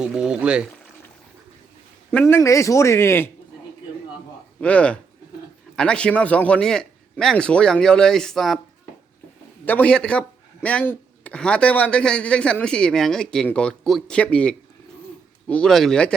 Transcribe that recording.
บุกเลย มันนั่งไหนสูดินี่ เออ อันนักชิมครับสองคนนี้ แม่งโสอย่างเดียวเลยไอ้สัตว์ แต่บ่เฮ็ดครับ แม่งหาแต่ว่าจังซั่นจังซั่นจังซี่แม่งเอ้ยเก่งกว่ากูเชฟอีก กูก็เลยเหลือใจ